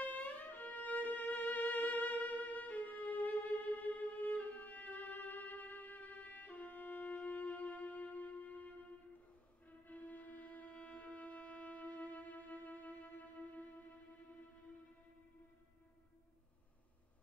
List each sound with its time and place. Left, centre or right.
0.0 s violin: left
9.8 s music: left